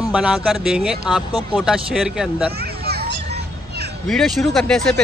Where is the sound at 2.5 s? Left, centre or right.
Right.